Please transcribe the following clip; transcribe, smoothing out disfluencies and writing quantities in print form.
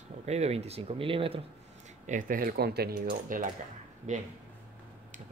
Ok, de 25 milímetros. Este es el contenido de la caja. Bien.